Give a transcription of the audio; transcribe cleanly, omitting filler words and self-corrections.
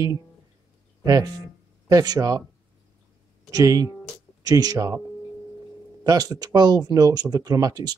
F, F sharp, G, G sharp. That's the 12 notes of the chromatic.